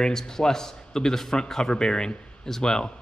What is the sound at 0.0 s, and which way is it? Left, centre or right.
A man's voice, left.